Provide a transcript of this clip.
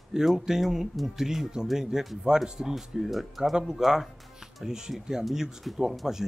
Eu tenho um trio também, dentro de vários trios, que cada lugar a gente tem amigos que tocam com a gente.